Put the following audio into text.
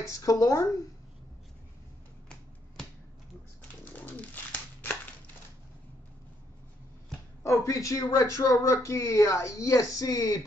Killorn. O-Pee-Chee Retro Rookie, Jesse.